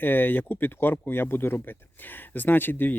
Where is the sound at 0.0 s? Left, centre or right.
Left.